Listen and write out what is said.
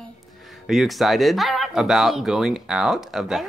Are you excited about going out of the